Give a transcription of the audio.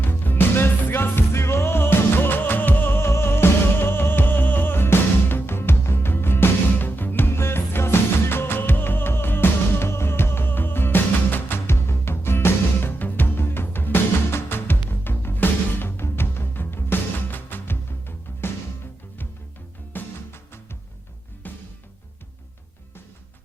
Не згаси вогонь. Не згаси вогонь.